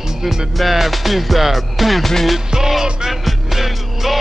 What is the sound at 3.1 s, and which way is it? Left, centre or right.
Music, centre.